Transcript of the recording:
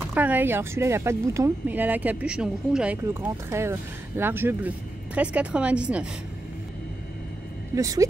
Pareil, alors celui-là il n'a pas de bouton, mais il a la capuche, donc rouge avec le grand trait large bleu. 13,99. Le sweat.